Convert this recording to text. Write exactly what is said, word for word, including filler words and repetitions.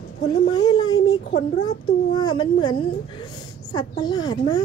ผลไม้อะไรมีขนรอบตัว มันเหมือน สัตว์ประหลาดมาก